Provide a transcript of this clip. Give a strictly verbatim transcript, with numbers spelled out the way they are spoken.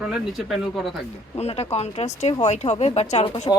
নিচে প্যানেল করা থাকবে। ওনাটা কন্ট্রাস্টে হোয়াইট হবে, বাট চারপাশে।